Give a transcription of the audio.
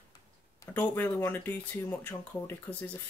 I don't really want to do too much on Cody because there's a